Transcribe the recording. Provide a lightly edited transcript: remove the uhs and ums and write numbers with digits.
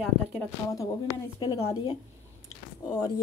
तैयार करके रखा हुआ था वो भी मैंने इस पर लगा दिया। और ये।